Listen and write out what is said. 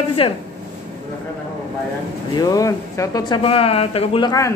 Sir. Bulacan ako, bayan. Ayun. Shoutout sa mga taga Bulacan.